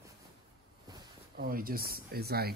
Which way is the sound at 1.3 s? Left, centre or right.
Right.